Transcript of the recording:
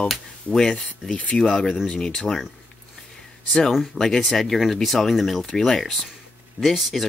With the few algorithms you need to learn. So, like I said, you're going to be solving the middle three layers. This is a